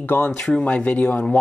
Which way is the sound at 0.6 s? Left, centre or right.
Left.